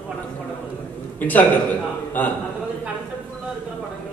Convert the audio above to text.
மின்சார கனவு. அந்த மாதிரி கன்செப்ட்ஃபுல்லா இருக்கிற படங்கள்.